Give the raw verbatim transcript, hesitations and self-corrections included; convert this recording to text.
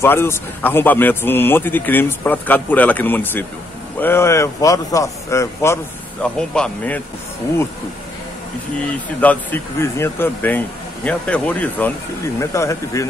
Vários arrombamentos, um monte de crimes praticados por ela aqui no município. É, é, vários, é, vários arrombamentos, furtos e, e cidades circunvizinhas também. Vem aterrorizando, infelizmente a gente vê, né?